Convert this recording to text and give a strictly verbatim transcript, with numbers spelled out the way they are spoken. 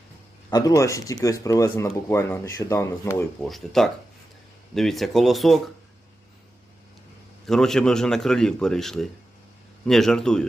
А друга ще тільки ось привезена буквально нещодавно з Нової пошти. Так, дивіться, колосок. Коротше, ми вже на кролів перейшли. Не, жартую.